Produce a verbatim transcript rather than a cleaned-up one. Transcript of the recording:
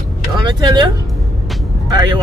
You want me to tell you? Or you